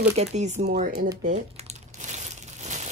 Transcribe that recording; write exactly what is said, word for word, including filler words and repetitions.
Look at these more in a bit.